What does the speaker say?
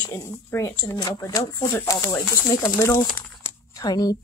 And bring it to the middle, but don't fold it all the way. Just make a little tiny.